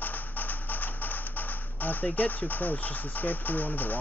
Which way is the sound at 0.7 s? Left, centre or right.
Left.